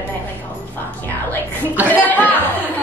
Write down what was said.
Night, like, oh fuck yeah, like.